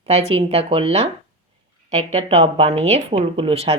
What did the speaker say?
তাই চিন্তা করলাম একটা টব বানিয়ে ফুলগুলো সাজা।